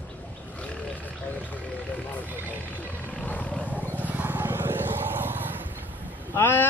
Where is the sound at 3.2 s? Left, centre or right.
Left.